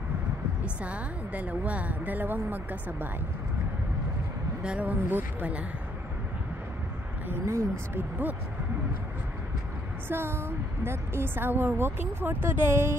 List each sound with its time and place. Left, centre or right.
0.8 s speech: centre
4.6 s speech: centre
7.2 s speech: right
10.0 s a woman's voice: right